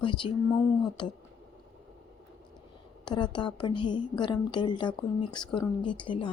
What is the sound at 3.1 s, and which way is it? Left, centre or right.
A woman's voice, centre.